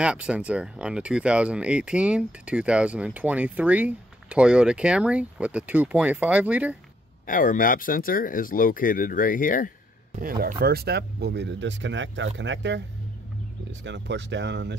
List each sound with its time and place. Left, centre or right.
0.0 s speech: centre
7.2 s speech: left
10.6 s speech: right